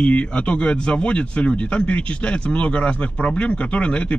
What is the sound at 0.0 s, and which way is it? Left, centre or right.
Speech, left.